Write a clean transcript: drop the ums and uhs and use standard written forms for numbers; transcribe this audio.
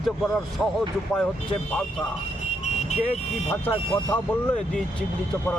করার সহজ উপায় হচ্ছে ভাষা। কে কি ভাষায় কথা বললো এ দিয়ে চিহ্নিত করা।